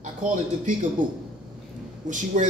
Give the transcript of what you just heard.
I call it the peekaboo. When she wears